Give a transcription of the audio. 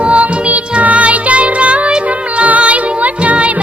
งมีชายใจร้ายทำลายหัวใจ